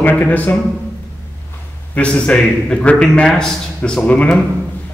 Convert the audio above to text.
Mechanism. This is the gripping mast, this aluminum.